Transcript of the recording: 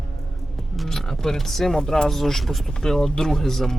А перед цим одразу ж поступило друге замовлення.